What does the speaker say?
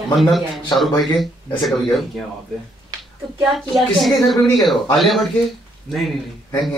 मन्नत शाहरुख भाई के ऐसे कभी गए हो? क्या वहाँ पे? तो क्या किया? किसी के घर पे भी नहीं गए हो? आलिया भट्ट के? नहीं। नहीं।